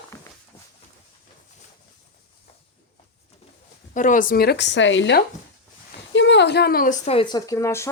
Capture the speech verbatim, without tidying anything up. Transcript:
Розмір X L. І ми оглянули сто відсотків нашого.